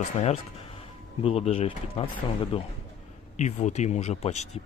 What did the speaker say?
Красноярск. Было даже и в 2015 году. И вот им уже почти.